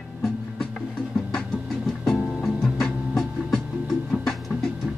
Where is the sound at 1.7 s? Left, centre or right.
Centre.